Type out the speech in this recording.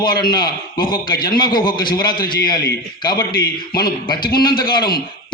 పోవాలన్నా ఒక్కొక్క జన్మకు ఒక్కొక్క శివరాత్రి చేయాలి. కాబట్టి మనం బతికున్నంతకాలం.